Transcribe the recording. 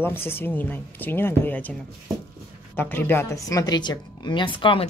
Со свининой. Свинина, говядина. Так, ребята, смотрите, мяска мы.